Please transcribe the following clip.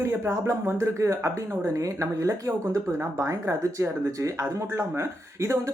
பெரிய ப்ராப்ளம் வந்திருக்கு அப்படின்னு உடனே நம்ம இலக்கியாவுக்கு வந்து பார்த்தீங்கன்னா பயங்கர அதிர்ச்சியா இருந்துச்சு. அது மட்டும் இல்லாம இதை வந்து